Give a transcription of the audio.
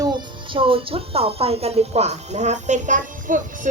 ดูโชว์ชุดต่อไปกันดีกว่านะคะเป็นการฝึก